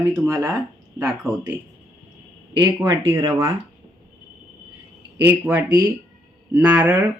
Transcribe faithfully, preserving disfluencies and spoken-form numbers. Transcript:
मी तुम्हाला दाखवते. एक वाटी रवा, एक वाटी नारळ.